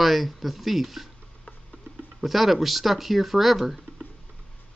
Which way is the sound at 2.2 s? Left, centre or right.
Centre.